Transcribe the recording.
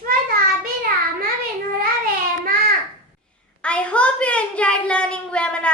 Vishwadabhirama Vinura Vema. I hope you enjoyed learning Vemana.